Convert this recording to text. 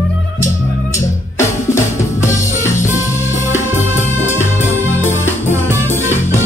(no speech)